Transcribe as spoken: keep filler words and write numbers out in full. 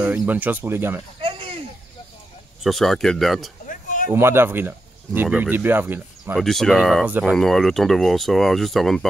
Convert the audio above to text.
Une bonne chose pour les gamins. Ce sera à quelle date? Au mois d'avril, début, début avril. Ouais, d'ici là, on aura le temps de vous recevoir juste avant de partir.